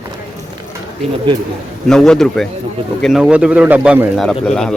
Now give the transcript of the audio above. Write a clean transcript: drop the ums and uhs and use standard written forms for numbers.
ते 90 रुपये. 90 रुपये. ओके, 90 रुपये तो डब्बा मिळणार आपल्याला. हा.